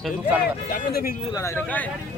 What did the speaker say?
Facebook चालू कर. टाकून दे फेसबुकला direct, काय.